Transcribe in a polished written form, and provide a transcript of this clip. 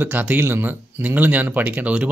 കഥയിൽ നിന്ന് നിങ്ങൾ ഞാൻ പഠിക്കേണ്ട ഒരുപാട്.